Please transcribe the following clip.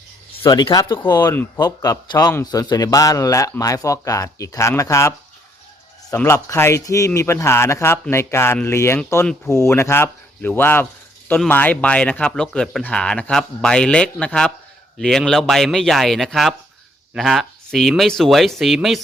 สวัสดีครับทุกคนพบกับช่องสวนสวยในบ้านและไม้ฟอกอากาศอีกครั้งนะครับ สำหรับใครที่มีปัญหานะครับในการเลี้ยงต้นพลูนะครับ หรือว่าต้นไม้ใบนะครับแล้วเกิดปัญหานะครับ ใบเล็กนะครับ เลี้ยงแล้วใบไม่ใหญ่นะครับ นะฮะสีไม่สวยสีไม่